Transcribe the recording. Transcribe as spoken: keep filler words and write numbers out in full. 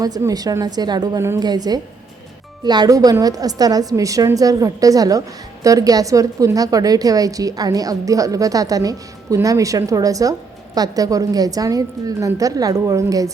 मिश्रणाचे लाडू बनवून घ्यायचे. लाडू बनवत असतानाच मिश्रण जर घट्ट झालं तर गॅसवर पुन्हा कढई ठेवायची आणि अगदी अलगद हाताने पुन्हा मिश्रण थोडंसं पातळ करून घ्यायचं आणि नंतर लाडू वळून घ्यायचे.